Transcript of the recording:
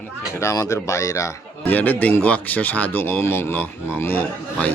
Eta amader baira. Iade denggo aksa sadong o mongno mamu bai.